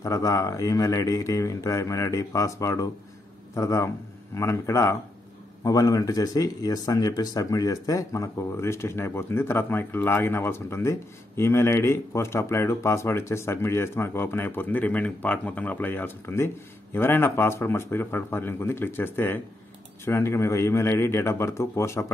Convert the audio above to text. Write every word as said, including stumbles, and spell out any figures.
తర్వాత email I D, enter email I D, password, తర్వాత మనం ఇక్కడ mobile number enter చేసి ఎస్ అని చెప్పేసి సబ్మిట్ చేస్తే మనకు రిజిస్ట్రేషన్ అయిపోతుంది. తర్వాత మనం ఇక్కడ లాగిన్ అవ్వాల్సి ఉంటుంది. Email I D, post applied, password ఇచ్చేసి సబ్మిట్ చేస్తే మనకు ఓపెన్ అయిపోతుంది. రిమైనింగ్ పార్ట్ మొత్తం అప్లై చేయాల్సి ఉంటుంది. ఎవరైనా పాస్వర్డ్ మర్చిపోతే ఫర్గెట్ లింక్ ఉంది, క్లిక్ చేస్తే చూడండి, ఇక్కడ మీకు email I D, date of birth, post apply.